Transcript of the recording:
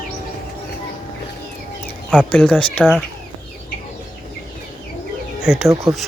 Apple গাছটা এটাও খুব।